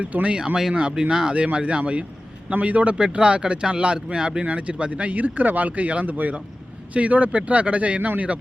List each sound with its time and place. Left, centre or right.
0.0 s speech: right
0.3 s speech: centre
1.5 s speech: right